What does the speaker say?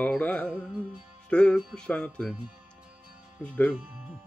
I stood for something was doing.